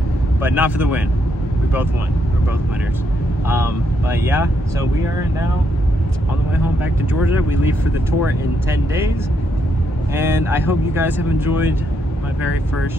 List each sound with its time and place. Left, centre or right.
0.4 s speech: centre
3.4 s speech: centre
8.6 s speech: centre
10.1 s speech: centre